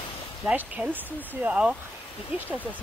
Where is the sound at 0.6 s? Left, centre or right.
Right.